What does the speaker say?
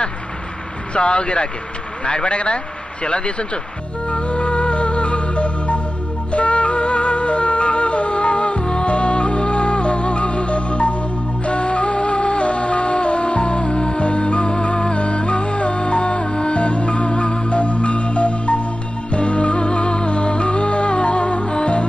సావు గిరాకీ నాయుడుపేట కదా, చిల్లర తీసుంచు.